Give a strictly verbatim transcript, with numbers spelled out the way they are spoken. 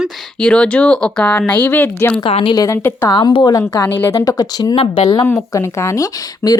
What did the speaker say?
ఈరోజు ఒక నైవేద్యం కానీ, లేదంటే తాంబూలం కానీ, లేదంటే ఒక చిన్న బెల్లం ముక్కని కానీ మీరు.